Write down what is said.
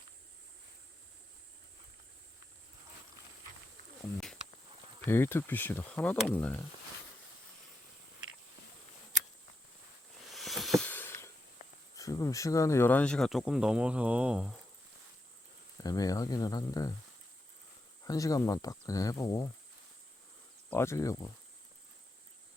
Bait fish도 하나도 없네. 지금 시간이 11시가 조금 넘어서 애매하기는 한데 1시간만 딱 그냥 해보고 빠지려고.